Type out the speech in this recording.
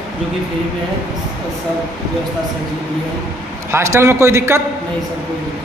जो कि फ्री में है, सब व्यवस्था सही दिए हैं। हॉस्टल में कोई दिक्कत नहीं सर, कोई दिक्कत।